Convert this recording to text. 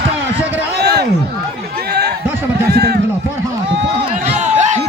সেখানে আবারও 10 নম্বর জার্সি ফরহাদ, ফরহাদ।